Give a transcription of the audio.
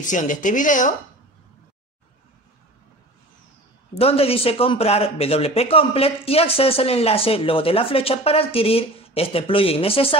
De este video, donde dice comprar WP Complete y accedes al enlace luego de la flecha para adquirir este plugin necesario.